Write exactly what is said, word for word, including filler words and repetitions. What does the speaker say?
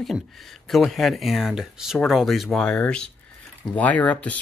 We can go ahead and sort all these wires, wire up the